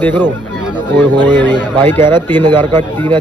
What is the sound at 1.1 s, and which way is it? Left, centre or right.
Speech, centre.